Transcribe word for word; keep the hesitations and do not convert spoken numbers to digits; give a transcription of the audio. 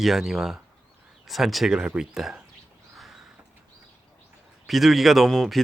이한이와 산책을 하고 있다. 비둘기가 너무 비.